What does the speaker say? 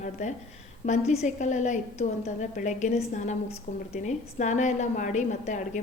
ಮಾಡಿದೆ. ಮಂತ್ಲಿ ಸೈಕಲೆಲ್ಲ ಇತ್ತು ಅಂತಂದರೆ ಬೆಳಗ್ಗೆನೇ ಸ್ನಾನ ಮುಗಿಸ್ಕೊಂಡ್ಬಿಡ್ತೀನಿ. ಸ್ನಾನ ಎಲ್ಲ ಮಾಡಿ ಮತ್ತೆ ಅಡುಗೆ.